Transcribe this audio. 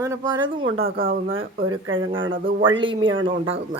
അങ്ങനെ പലതും ഉണ്ടാക്കാവുന്ന ഒരു കിഴങ്ങാണത്. വള്ളിമയാണ് ഉണ്ടാകുന്നത്.